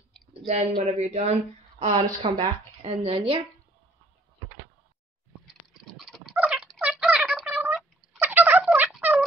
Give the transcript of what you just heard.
Then whenever you're done, just come back, and then yeah.